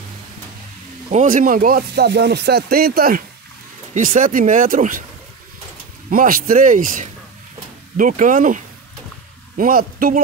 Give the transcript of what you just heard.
11 mangotes, está dando 77 metros, mais 3 do cano, uma